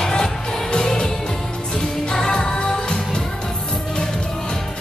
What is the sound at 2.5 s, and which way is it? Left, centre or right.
Music, left.